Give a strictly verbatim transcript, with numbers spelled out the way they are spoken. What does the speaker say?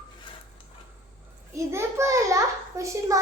ഇതേപോലല്ല, പക്ഷെ.